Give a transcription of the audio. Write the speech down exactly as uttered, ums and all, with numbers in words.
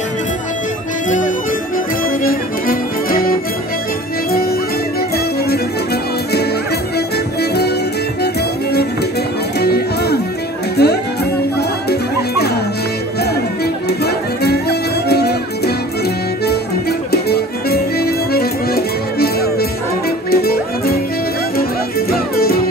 Un, deux, trois, quatre, cinq.